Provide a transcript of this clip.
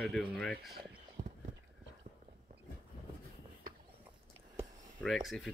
Are you doing, Rex? Rex, if you